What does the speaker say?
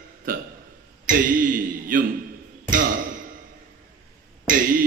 ത തെയ്യും ത. തെയ്.